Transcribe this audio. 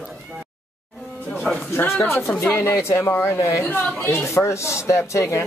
Transcription from DNA to mRNA is the first step taken.